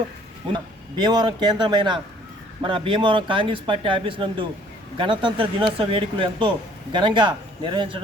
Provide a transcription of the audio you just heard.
భీమవరం కేంద్రమైన మన Bhimavaram Congress party office నందు గణతంత్ర దినోత్సవ వేడుకలు ఎంతో ఘనంగా నిర్వహించడం.